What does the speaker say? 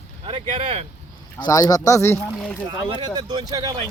আরে কেরেন। চাই ভাত্তাছি। আমার কাছে দইন শাখা।